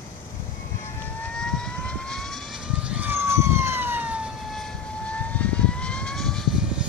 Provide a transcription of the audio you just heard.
(no speech)